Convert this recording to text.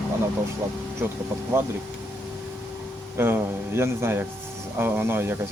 Вона пошла чітко під квадрик. Я не знаю, як вона якось.